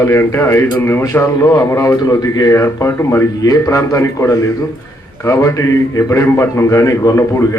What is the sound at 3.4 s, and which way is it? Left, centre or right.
Speech, left.